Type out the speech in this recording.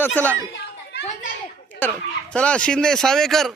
चला चला, शिंदे सावेकर.